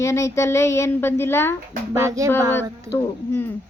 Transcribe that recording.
ಏನೈತಲ್ಲೇ? ಏನು ಬಂದಿಲ್ಲ? ಬಗೆ ಬಾವತ್ತು.